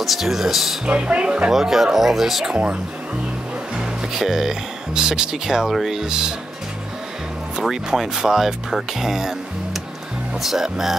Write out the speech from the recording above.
Let's do this. Look at all this corn. Okay, 60 calories, 3.5 per can. What's that math?